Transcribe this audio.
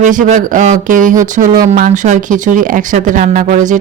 বেশিরভাগ কেউই হচ্ছে হলো মাংস আর খিচুড়ি একসাথে রান্না করে।